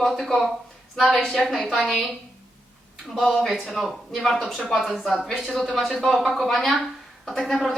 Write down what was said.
Tylko znaleźć jak najtaniej, bo wiecie, no nie warto przepłacać za 200 zł, macie dwa opakowania, a tak naprawdę.